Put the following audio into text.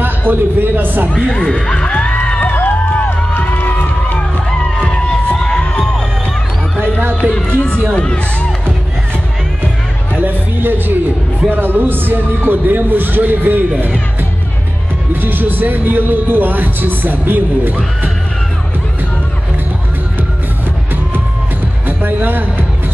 Oliveira Sabino. A Tainá tem 15 anos. Ela é filha de Vera Lúcia Nicodemos de Oliveira e de José Nilo Duarte Sabino. A Tainá